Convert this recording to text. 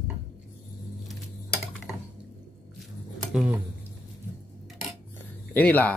Inilah.